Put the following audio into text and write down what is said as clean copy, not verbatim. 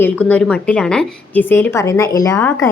കേൾക്കുന്ന ഒരു മട്ടിലാണ് ജിസേൽ പറയുന്ന എല്ലാ